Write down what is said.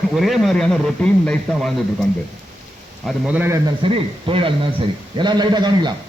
ஒரே மாதிரியான routine life தான் வாழ்ந்துட்டு இருக்கோம். அது முதலாளியா இருந்தாலும் சரி, தொழிலாளி இருந்தாலும் சரி, எல்லாரும் லைட்டா கவனிக்கலாம்.